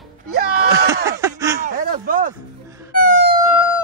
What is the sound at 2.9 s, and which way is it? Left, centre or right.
Wail, centre.